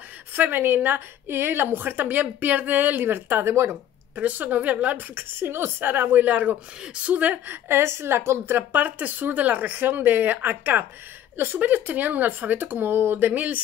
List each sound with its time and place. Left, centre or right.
0.3 s a woman's voice: right
4.2 s speech: right
5.1 s a woman's voice: right
7.6 s a woman's voice: right
8.5 s a woman's voice: right
11.6 s speech: right